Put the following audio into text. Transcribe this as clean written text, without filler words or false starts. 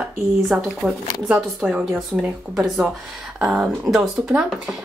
I zato stoje ovdje jer su mi nekako brzo dostupna.